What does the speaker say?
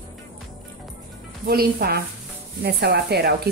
Vou limpar nessa lateral que